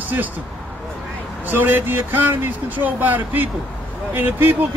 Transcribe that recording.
System so that the economy is controlled by the people. And the people